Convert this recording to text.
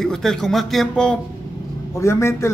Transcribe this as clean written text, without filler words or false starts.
Ustedes con más tiempo, obviamente.